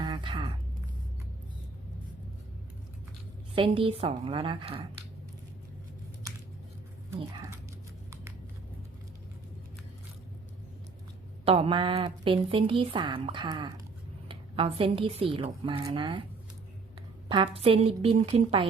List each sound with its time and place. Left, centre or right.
0.0 s a sound: centre
3.5 s a woman's voice: right
7.2 s speech: centre
11.4 s a woman's voice: right
17.2 s a woman's voice: right